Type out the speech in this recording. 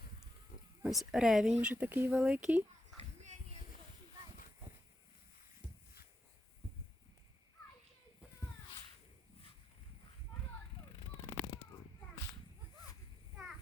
Ось ревінь вже такий великий.